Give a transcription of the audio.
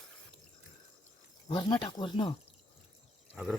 वरनं टाक, वरनं. अगर.